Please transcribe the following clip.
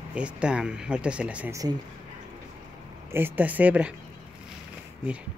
Esta, ahorita se las enseño. Esta cebra, miren.